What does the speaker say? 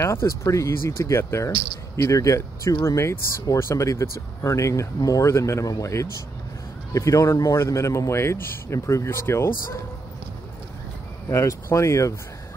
Math is pretty easy to get there. Either get two roommates or somebody that's earning more than minimum wage. If you don't earn more than minimum wage, improve your skills. There's plenty of